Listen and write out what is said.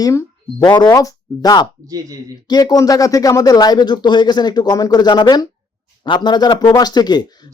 বরফ, ডাব। জি জি জি। কে কোন জায়গা থেকে আমাদের লাইভে যুক্ত হয়ে গেছেন একটু কমেন্ট করে জানাবেন। আপনারা যারা প্রবাস থেকে।